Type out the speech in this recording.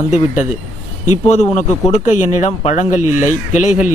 வந்துவிட்டது. இப்போது உனக்கு கொடுக்க என்னிடம் பழங்கள் இல்லை, கிளைகள்.